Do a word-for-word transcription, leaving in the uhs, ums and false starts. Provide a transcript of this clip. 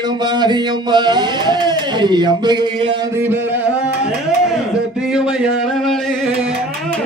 Mariamma அம்பிகையாதிபரா சத்தியமையானவளே.